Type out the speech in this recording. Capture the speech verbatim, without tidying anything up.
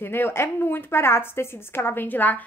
Entendeu? É muito barato os tecidos que ela vende lá.